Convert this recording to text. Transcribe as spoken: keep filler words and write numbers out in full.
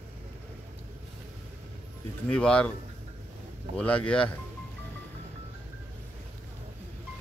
इतनी बार बोला गया है।